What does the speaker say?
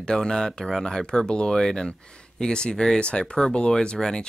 Donut around a hyperboloid, and you can see various hyperboloids around each